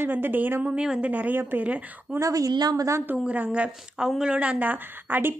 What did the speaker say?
வந்து தினமுமே வந்து நிறைய பேர் உணவு இல்லாமல் தான் தூங்குறாங்க. அவங்களோட அந்த.